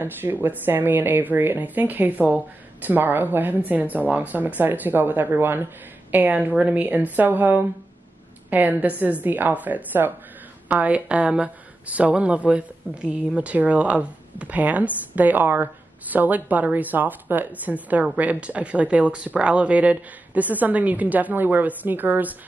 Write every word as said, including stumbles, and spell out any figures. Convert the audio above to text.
And shoot with Sammy and Avery and I think Hathel tomorrow, who I haven't seen in so long, so I'm excited to go with everyone. And we're gonna meet in Soho, and this is the outfit. So I am so in love with the material of the pants. They are so like buttery soft, but since they're ribbed, I feel like they look super elevated. This is something you can definitely wear with sneakers.